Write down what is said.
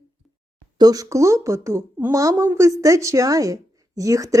Тож клопоту мамам вистачає, їх треба.